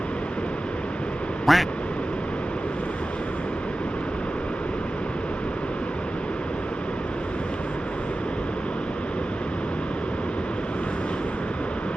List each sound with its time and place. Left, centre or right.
1.5 s speech: centre